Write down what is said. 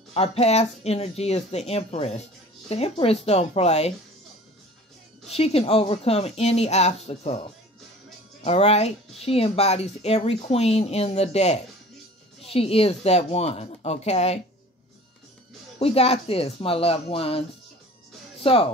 Our past energy is the Empress. The Empress don't play. She can overcome any obstacle. All right? She embodies every queen in the deck. She is that one, okay? We got this, my loved ones. So,